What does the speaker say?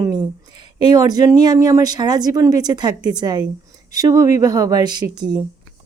এই অর্জন নিয়ে আমি আমার সারা জীবন বেঁচে থাকতে চাই। শুভ বিবাহ বার্ষিকী।